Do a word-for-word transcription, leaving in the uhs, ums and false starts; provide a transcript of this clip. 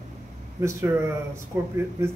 Mister Uh, Scorpio,